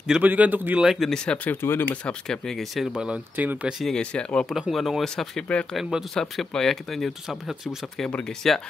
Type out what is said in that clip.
Jangan lupa juga untuk di like dan di subscribe juga, di subscribe-nya guys ya, lupa lonceng notifikasinya guys ya. Walaupun aku nggak nongol subscribe ya, kalian bantu subscribe lah ya. Kita nyentuh sampai 1.000 subscriber guys ya.